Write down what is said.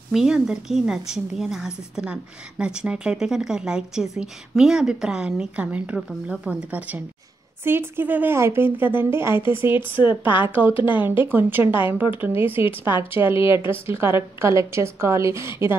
మీ అందరికీ నచ్చింది అని ఆశిస్తున్నాను. నచ్చినట్లయితే కనుక లైక్ చేసి మీ అభిప్రాయాన్ని కమెంట్ రూపంలో పొందుపరచండి. Seeds give away అయిపోయింది కదండి. అయితే సీడ్స్ ప్యాక్ అవుతున్నాయండి, కొంచెం టైం పడుతుంది. సీడ్స్ ప్యాక్ చేయాలి, అడ్రస్లు కరెక్ట్ కలెక్ట్ చేసుకోవాలి, ఇది.